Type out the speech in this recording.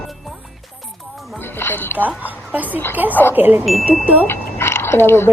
Rumah, taska maupun tadika, pastikan soket elektrik ditutup, perabot.